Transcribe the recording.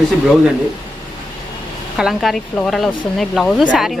Blouse అండి. Kalamkari floral వస్తుంది blouse. Sari.